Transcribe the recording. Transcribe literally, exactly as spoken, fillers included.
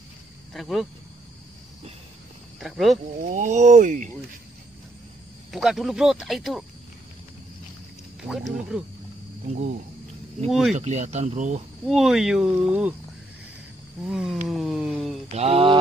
Trek bro. Trek bro. Woi. Buka dulu bro, tak itu. Buka dulu bro. Tunggu. Ini sudah kelihatan bro. Woi. Wuh.